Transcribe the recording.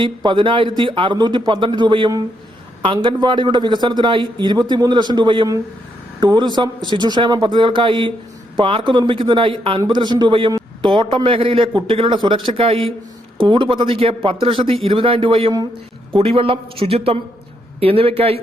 10,612 രൂപയും അംഗൻവാടികളുടെ വികസനത്തിനായി 23 ലക്ഷം രൂപയും ടൂറിസം ശിശുക്ഷേമ പദ്ധതികൾക്കായി പാർക്ക് നിർമ്മിക്കുന്നതിനായി 50 ലക്ഷം രൂപയും തോട്ടം മേഖലയിലെ കുട്ടികളുടെ സുരക്ഷയ്ക്കായി കൂട് പദ്ധതിക്ക് 10,20,000 രൂപയും കുടിവെള്ളം, ശുചിത്വം എന്നിവയ്ക്കായി.